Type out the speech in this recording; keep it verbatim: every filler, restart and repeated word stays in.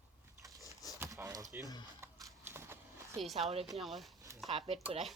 ขายเขากิน สี่เสาเลยพี่น้องเอ้ยขาเป็ดกูได้